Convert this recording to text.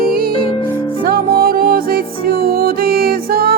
Заморозить сюди.